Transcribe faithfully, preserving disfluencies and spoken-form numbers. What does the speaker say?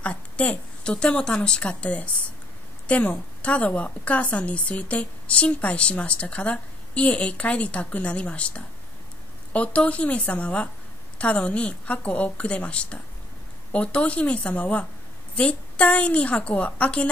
あって、とても楽しかったです。でも、太郎はお母さんについて心配しましたから、家へ帰りたくなりました。乙姫様は太郎に箱をくれました。乙姫様は、絶対に箱は開け